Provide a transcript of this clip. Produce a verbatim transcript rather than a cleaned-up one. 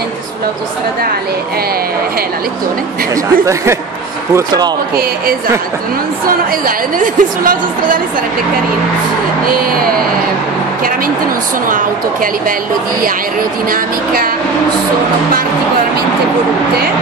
Sull'autostradale è, è l'alettone. Esatto. Purtroppo. Diciamo che, esatto, non sono, esatto, sull'autostradale sarebbe carino. E chiaramente non sono auto che a livello di aerodinamica sono particolarmente evolute.